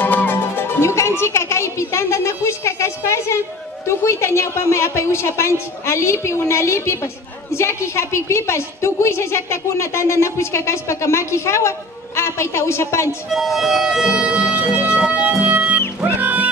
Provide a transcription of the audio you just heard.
Ñukanchikka kaypi tantanakushka kashpalla tukuyta ñawpaman apay ushapanchik, allipi o na allipipash, llaki hapikpipash, tukuylla llaktakuna tantanakushka kashpaka maki hawa apayta ushapanchik.